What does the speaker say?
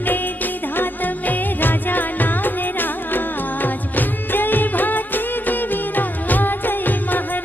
દીધા તમે રાજા નાર રાજ. જય ભાથીજી વીરા, જય.